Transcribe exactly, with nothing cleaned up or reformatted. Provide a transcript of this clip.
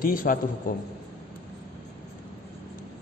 Suatu hukum.